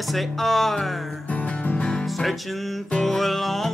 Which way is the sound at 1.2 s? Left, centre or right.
Left.